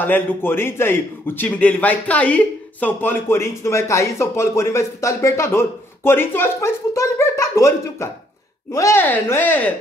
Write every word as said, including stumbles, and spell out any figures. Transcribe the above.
Calleri do Corinthians aí, o time dele vai cair, São Paulo e Corinthians não vai cair, São Paulo e Corinthians vai disputar a Libertadores. Corinthians eu acho que vai disputar a Libertadores, viu, cara? Não é, não é.